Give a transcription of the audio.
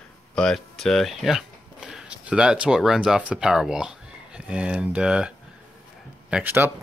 But yeah, so that's what runs off the Powerwall. And next up,